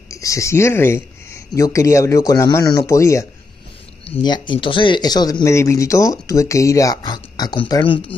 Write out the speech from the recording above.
Se cierre. Yo quería abrirlo con la mano, no podía. Ya, entonces eso me debilitó, tuve que ir a comprar.